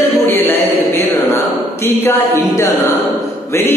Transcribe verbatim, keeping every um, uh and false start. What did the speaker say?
இருக்கக்கூடிய லேயருக்கு பேர் என்னன்னா தீக்கா இன்டர்னா. வெளியே.